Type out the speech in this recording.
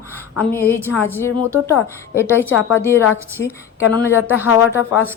আমি এই ঝাঁঝরির মতোটা এটাই চাপা দিয়ে রাখছি, কেননা যাতে হাওয়াটা পাস।